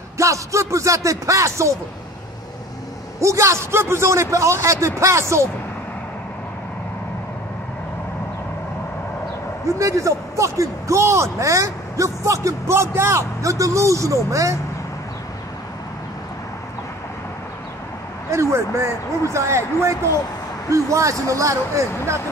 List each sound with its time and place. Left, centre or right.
0.2 s speech: right
3.2 s speech: right
9.8 s speech: right
18.3 s speech: right